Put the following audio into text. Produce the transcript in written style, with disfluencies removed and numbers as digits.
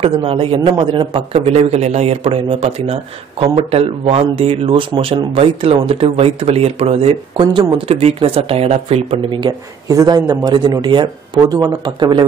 சாப்பிட்டதுனால என்ன மாதிரியான பக்க விளைவுகள் எல்லாம் ஏற்படும் என்பது பார்த்தீங்கன்னா கொமட்டல், வாந்தி, லூஸ் மோஷன், வயிற்றுல வந்துட்டு வயிற்று வலி ஏற்படுவது, கொஞ்சம் வந்துட்டு வீக்னஸாக டயர்டாக ஃபீல் பண்ணுவீங்க. இதுதான் இந்த மருந்தினுடைய பொதுவான பக்க விளைவு.